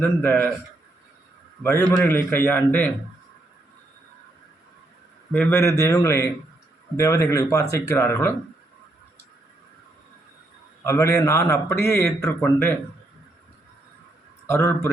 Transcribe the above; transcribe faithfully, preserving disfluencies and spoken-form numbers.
எந்தெந்த வழிமுறைகளை கையாண்டு வெவ்வேறு தெய்வங்களை தேவதைகளை உபாசிக்கிறார்களோ அவர்களை நான் அப்படியே ஏற்றுக்கொண்டு அருள்.